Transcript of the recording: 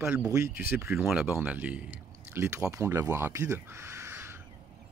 Pas le bruit, tu sais, plus loin là-bas, on a les trois ponts de la voie rapide.